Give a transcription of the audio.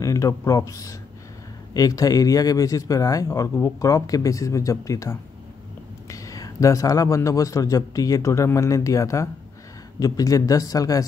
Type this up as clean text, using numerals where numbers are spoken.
Of crops. एक था area के बेसिस पे राय और वो क्रॉप के बेसिस पे जब्ती था। 10 साला बंदोबस्त और जब्ती ये टोडरमल ने दिया था, जो पिछले 10 साल का।